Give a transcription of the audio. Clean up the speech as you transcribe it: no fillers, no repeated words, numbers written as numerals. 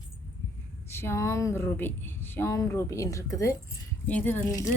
ஷியாம் ரூபின்னு இருக்குது. இது வந்து.